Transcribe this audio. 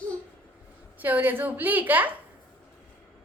शौर्य झोपली का?